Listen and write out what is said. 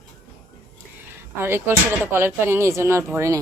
আর এই কলসিটা তো কলের পানি নেই, এই জন্য আর ভরে নেই।